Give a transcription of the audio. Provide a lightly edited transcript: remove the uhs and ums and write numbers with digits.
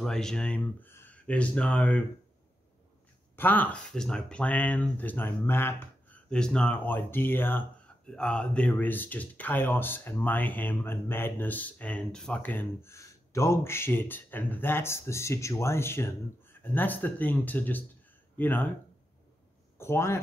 Regime. There's no path, there's no plan, there's no map, there's no idea. There is just chaos and mayhem and madness and fucking dog shit. And that's the situation. And that's the thing to just, you know, quiet.